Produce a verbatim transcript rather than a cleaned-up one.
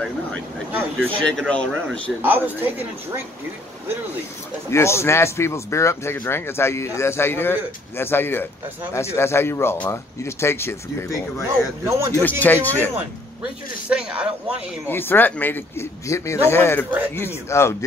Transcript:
Like, no, I, I, you're No, you said- shaking it all around and shit. I was taking a drink, dude. Literally. That's You just snatch people's beer up and take a drink. That's how you. That's how you do it. That's how you do it. That's That's how we do it. That's how you roll, huh? You just take shit from people. You think if I had No, no one took anything You just take shit. from anyone. Richard is saying I don't want any more. You threatened me to hit me in the No one head. If you, threatened you. Oh,